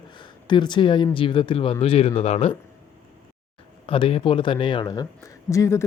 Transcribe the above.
തീർച്ചയായും ജീവിതത്തിൽ വന്നു ചേരുന്നതാണ്. അതേപോലെ തന്നെയാണ് ജീവിതത്തിൽ.